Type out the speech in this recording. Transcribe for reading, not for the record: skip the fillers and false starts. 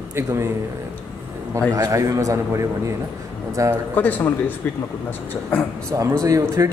एकदमै हाइवेमा जानु पऱ्यो भने, होइन, जहाँ कतिसम्मको स्पिडमा कुद्न सक्छ? सो हाम्रो चाहिँ यो 30।